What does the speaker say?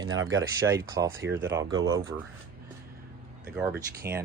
And then I've got a shade cloth here that I'll go over the garbage can.